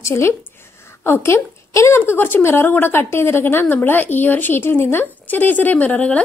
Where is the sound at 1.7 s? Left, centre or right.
Left.